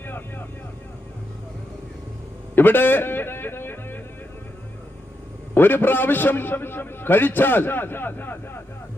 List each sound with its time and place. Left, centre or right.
0.0 s vehicle: left
2.6 s a sound: left
5.5 s a man's voice: left